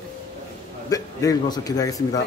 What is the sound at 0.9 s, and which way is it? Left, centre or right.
A man's voice, centre.